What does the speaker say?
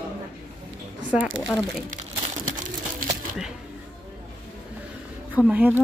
49. فما هذا.